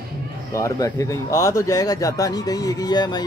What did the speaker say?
घर बैठे कहीं आ तो जाएगा, जाता नहीं कहीं। एक ही है मैं।